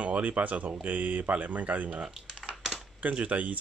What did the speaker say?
我呢把就淘記百零蚊搞掂㗎啦。跟住第二。